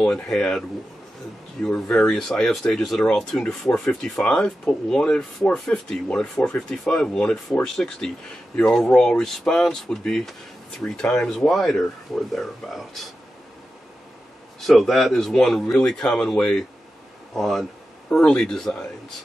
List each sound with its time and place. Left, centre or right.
0.0 s speech: centre
3.9 s speech: centre
14.6 s speech: centre
18.1 s speech: centre